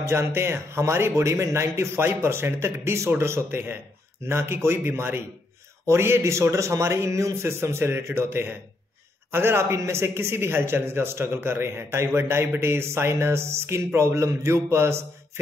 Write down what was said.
आप जानते हैं हमारी बॉडी में 95% तक डिसऑर्डर्स होते हैं, ना कि कोई बीमारी। और ये डिसऑर्डर्स हमारे इम्यून सिस्टम से रिलेटेड होते हैं। अगर आप इनमें से किसी भी हेल्थ चैलेंज का स्ट्रगल कर रहे हैं, type 1 diabetes, sinus, skin problem, lupus,